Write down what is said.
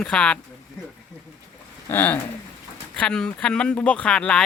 ขาด คันมันบ่ขาดหลาย